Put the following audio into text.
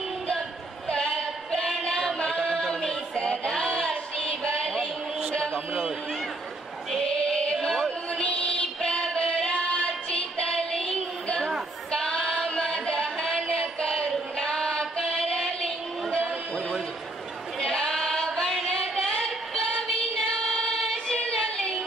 तत्प्रणमामि सदा शिवलिङ्गम्। देवमुनिप्रवरार्चितलिङ्गं कामदहन करुणाकरलिङ्गं रावणदर्पविनाशनलिङ्गं।